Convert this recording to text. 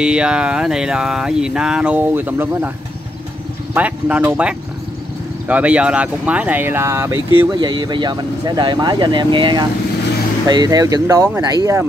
Thì cái này là cái gì nano gì tùm lum hết nè, bát nano bát. Rồi bây giờ là cục máy này là bị kêu cái gì, bây giờ mình sẽ đề máy cho anh em nghe nha. Thì theo chẩn đoán hồi nãy.